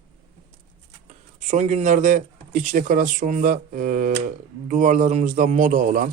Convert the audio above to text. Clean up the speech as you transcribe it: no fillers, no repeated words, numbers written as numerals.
Son günlerde iç dekorasyonda duvarlarımızda moda olan.